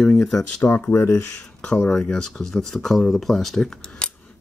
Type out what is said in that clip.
Giving it that stock reddish color, I guess, because that's the color of the plastic.